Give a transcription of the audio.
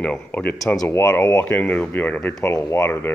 I'll get tons of water. I'll walk in, there'll be like a big puddle of water there.